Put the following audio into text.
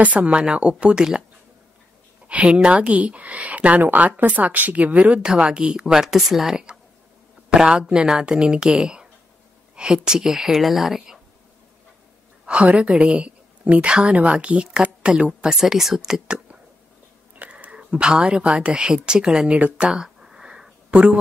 ಸಮ್ಮಾನ ಒಪ್ಪುವುದಿಲ್ಲ. ಹೆಣ್ಣಾಗಿ ನಾನು ಆತ್ಮಸಾಕ್ಷಿಗೆ ವಿರುದ್ಧವಾಗಿ ವರ್ತಿಸಲಾರೆ. ಪ್ರಾಜ್ಞನಾದ ನಿನಗೆ ಹೆಚ್ಚಿಗೆ ಹೇಳಲಾರೆ. ಹೊರಗಡೆ ನಿಧಾನವಾಗಿ ಕತ್ತಲು ಪಸರಿಸುತ್ತಿತ್ತು. ಭಾರವಾದ ಹೆಜ್ಜೆಗಳನ್ನಿಡುತ್ತಾ.